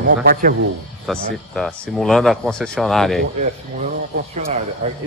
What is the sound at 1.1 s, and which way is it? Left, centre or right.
Speech, centre.